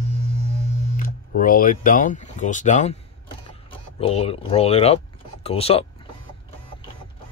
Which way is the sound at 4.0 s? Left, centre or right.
Centre.